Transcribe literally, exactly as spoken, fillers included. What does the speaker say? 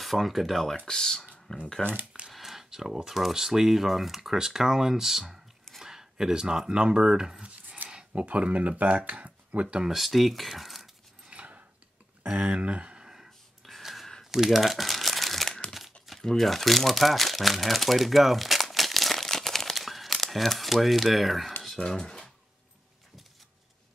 Funkadelics. Okay, so we'll throw a sleeve on Chris Collins. It is not numbered. We'll put him in the back with the Mystique. And we got we got three more packs, man. Halfway to go. Halfway there. So.